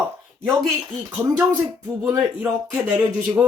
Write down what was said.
여기 이 검정색 부분을 이렇게 내려주시고.